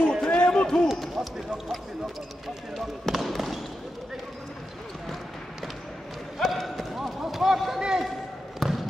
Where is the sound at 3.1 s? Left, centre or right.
Centre.